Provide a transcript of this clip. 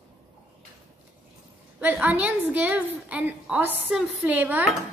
Well, onions give an awesome flavor.